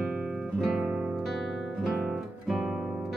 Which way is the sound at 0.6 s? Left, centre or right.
Centre.